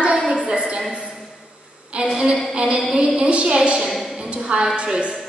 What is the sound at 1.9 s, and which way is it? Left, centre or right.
A woman's voice, right.